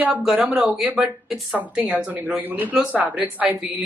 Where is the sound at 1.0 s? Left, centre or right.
Centre.